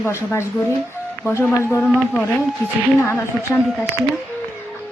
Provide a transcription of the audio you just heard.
বসবাস গরি। বসবাস গরনর ফরে কিছুদিন আঁরা সুখ শান্তিত আছিলাম।